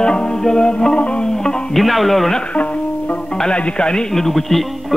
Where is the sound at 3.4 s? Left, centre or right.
Left.